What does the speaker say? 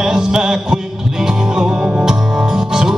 Pass by quickly though. So.